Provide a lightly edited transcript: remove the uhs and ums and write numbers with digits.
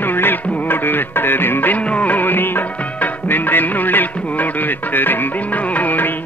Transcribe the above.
കൂടുവെച്ചതെന്തിനോ നീ, നെഞ്ചിനുള്ളിൽ കൂടുവെച്ചതെന്തിനോ നീ.